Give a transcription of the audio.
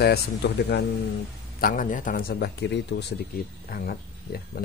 Saya sentuh dengan tangan ya, tangan sebelah kiri itu sedikit hangat ya.